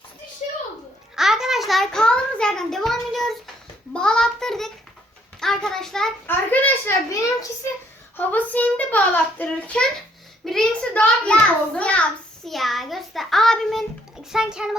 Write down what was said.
Bir şey oldu. Arkadaşlar, kaldığımız yerden devam ediyoruz. Bağlattırdık. Arkadaşlar. Arkadaşlar, benimkisi havası indi bağlattırırken birincisi daha büyük oldu. Ya göster. Abimin sen kendi.